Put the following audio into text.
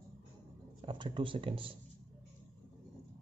After 2 seconds.